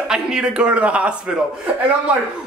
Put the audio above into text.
I need to go to the hospital. And I'm like,